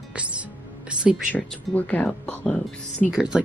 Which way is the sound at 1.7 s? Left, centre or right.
Left.